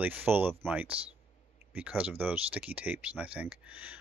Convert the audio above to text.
Full of mites because of those sticky tapes, I think.